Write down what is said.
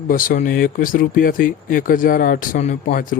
221 રૂપિયાથી 1805.